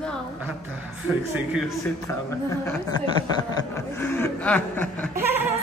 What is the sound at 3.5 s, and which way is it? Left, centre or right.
Snicker, centre.